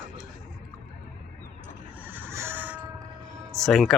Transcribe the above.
So ఇంకా.